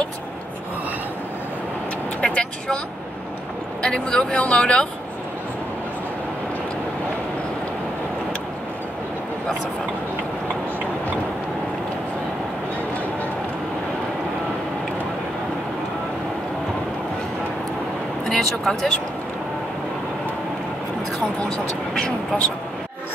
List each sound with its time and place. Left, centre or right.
2.2 s speech: left
3.8 s speech: centre
18.2 s speech: centre
21.4 s speech: centre